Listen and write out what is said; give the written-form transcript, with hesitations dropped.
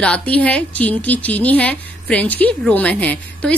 गुजराती है, चीन की चीनी है, फ्रेंच की रोमन है। तो।